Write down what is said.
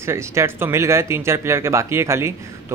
Stats तो मिल गए, 3-4 player के बाकी है खाली। तो।